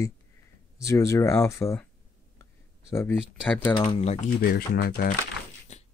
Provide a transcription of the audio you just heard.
00 Alpha. So if you type that on like eBay or something like that,